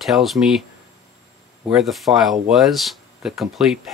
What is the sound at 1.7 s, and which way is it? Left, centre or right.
Speech, centre.